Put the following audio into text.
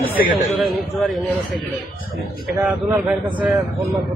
জোয়ার ইউনিয়নের সেক্রেটারি। এটা দুলাল ভাইয়ের কাছে ফোন মারফত।